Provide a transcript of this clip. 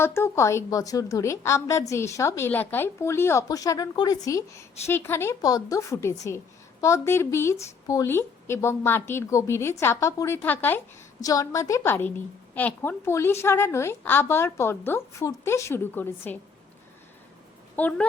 গত কয়েক বছর ধরে আমরা যেসব এলাকায় পলি অপসারণ করেছি সেখানে পদ্ম ফুটেছে। পদ্মের বীজ পলি এবং মাটির গভীরে চাপা পড়ে থাকায় জন্মাতে পারেনি। এখন পলি সরানোয় আবার পদ্ম ফুটতে শুরু করেছে। অন্য।